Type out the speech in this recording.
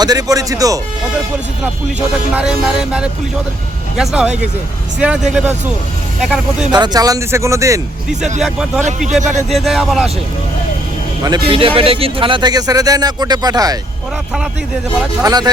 ওদেরই পরিচিত। ওদের পরিচিত না, পুলিশ ওদের মারে মারে মারে, পুলিশ ওদের গ্যাসরা হয়ে গেছে। সিয়ারা দেখলে ব্যাস চোর, একার কতই তারা চালান দিছে কোনোদিন? দিছে দু একবার, ধরে পিঠে পেটে দিয়ে দেয়, আবার আসে। মানে পিঠে পেটে কি থানা থেকে ছেড়ে দেয় না কোর্টে পাঠায়? ওরা থানা থেকে দিয়ে দেয়, থানা থেকে।